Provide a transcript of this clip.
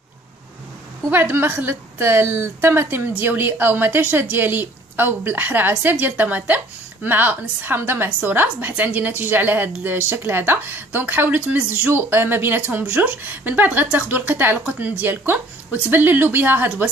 وبعد ما خلطت الطماطم ديالي أو مطيشه ديالي أو بالأحرى عصير ديال الطماطم مع نص حامضه معصوره، أصبحت عندي نتيجة على هذا الشكل هذا. donc حاولوا تمزجوا ما بيناتهم بجوج. من بعد غتاخذوا القطع القطن ديالكم وتبللوا بها هاد.